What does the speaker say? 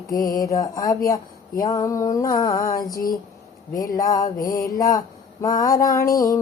ઘેર આવ્યા યમુનાજી. વેલા વેલા મહારાણી.